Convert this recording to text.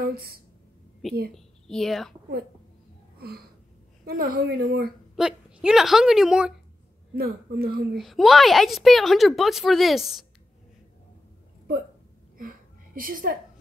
Yeah. Yeah. What? I'm not hungry no more. But you're not hungry anymore? No, I'm not hungry. Why? I just paid $100 for this. But it's just that.